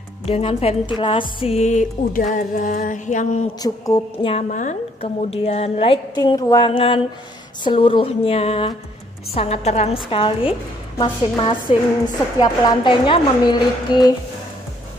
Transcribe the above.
Dengan ventilasi udara yang cukup nyaman, kemudian lighting ruangan seluruhnya sangat terang sekali. Masing-masing setiap lantainya memiliki.